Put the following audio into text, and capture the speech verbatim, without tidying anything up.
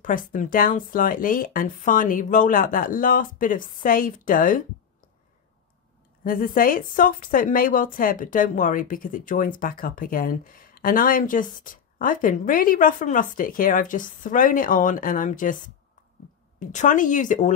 Press them down slightly and finally roll out that last bit of saved dough. And as I say, it's soft, so it may well tear, but don't worry because it joins back up again. And I am just, I've been really rough and rustic here. I've just thrown it on and I'm just trying to use it all.